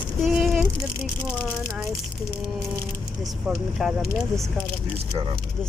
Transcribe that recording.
This, the big one, ice cream. This for me caramel, this caramel. This caramel. This.